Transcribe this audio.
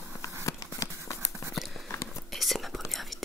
Et c'est ma première vidéo.